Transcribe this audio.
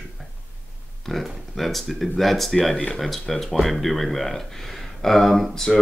That's the idea. That's why I'm doing that. So.